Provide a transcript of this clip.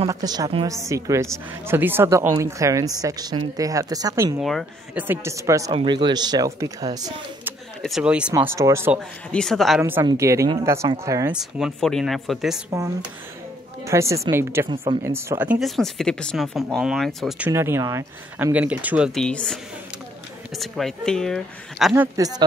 Back to Shopping with Secrets. So these are the only clearance section they have. There's actually more. It's like dispersed on regular shelf because it's a really small store. So these are the items I'm getting that's on clearance. $149 for this one. Prices may be different from in-store. I think this one's 50% off from online, so it's $2.99. I'm gonna get two of these. It's like right there. I don't know if this.